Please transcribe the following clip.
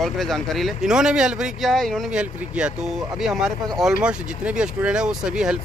करें, जानकारी ले। इन्होंने भी हेल्प फ्री किया है, इन्होंने भी हेल्प फ्री किया है। तो अभी हमारे पास ऑलमोस्ट जितने भी स्टूडेंट है वो सभी हेल्प।